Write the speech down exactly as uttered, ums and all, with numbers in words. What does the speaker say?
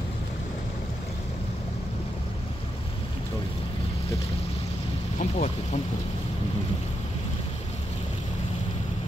저기 됐다. 펌퍼 같아, 펌퍼.